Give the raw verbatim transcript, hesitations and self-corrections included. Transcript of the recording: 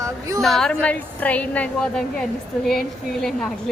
Normal ಟ್ರೈನಾಗ ಹೋದಂಗೆ ಅನ್ನಿಸ್ತು, ಏನು ಫೀಲ್ ಏನಾಗಲಿಲ್ಲ.